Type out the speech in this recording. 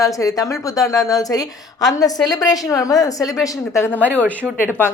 சரி, தமிழ் புத்தாண்டாக இருந்தாலும் சரி, அந்த செலிப்ரேஷன் வரும்போது அந்த செலிப்ரேஷனுக்கு தகுந்த மாதிரி ஒரு ஷூட் எடுப்பாங்க.